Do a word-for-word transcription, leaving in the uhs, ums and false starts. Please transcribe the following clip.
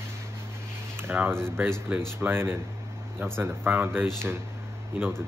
And I was just basically explaining, you know what I'm saying, the foundation, you know, the